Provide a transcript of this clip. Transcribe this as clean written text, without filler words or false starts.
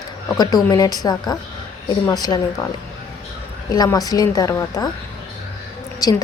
ఒక 2 మినిట్స్ దాకా ఇది మసలనివ్వాలి. ఇలా మసిలిన తర్వాత.